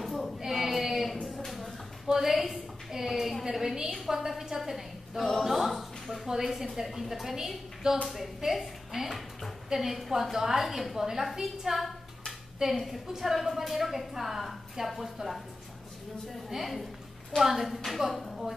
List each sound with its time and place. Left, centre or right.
0.0 s child singing: centre
0.4 s child singing: centre
1.2 s a sound: centre
2.1 s a woman's voice: centre
11.3 s a sound: centre
12.7 s a woman's voice: centre
16.4 s a woman's voice: centre